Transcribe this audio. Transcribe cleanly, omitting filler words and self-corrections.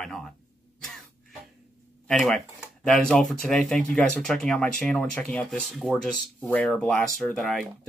Not? Anyway, that is all for today. Thank you guys for checking out my channel and checking out this gorgeous rare blaster that I